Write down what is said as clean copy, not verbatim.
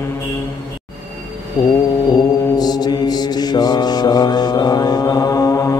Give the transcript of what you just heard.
Om Sri Sai Ram.